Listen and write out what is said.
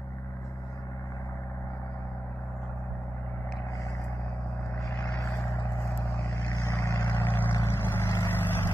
(no speech)